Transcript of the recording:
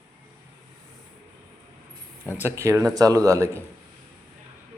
यांचं खेळणं चालू झालं की.